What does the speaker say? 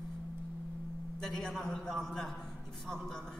Där det ena höll det andra i famnen.